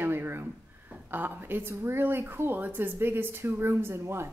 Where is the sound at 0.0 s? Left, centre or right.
Right.